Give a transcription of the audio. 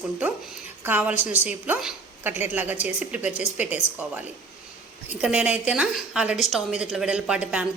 కావాల్సిన షేప్లో కట్లెట్ లాగా చేసి ప్రిపేర్ చేసి పెట్టేసుకోవాలి. ఇంకా నేనైతేనా ఆల్రెడీ స్టవ్ మీద ఇట్లా వెడల్పాటి ప్యాన్.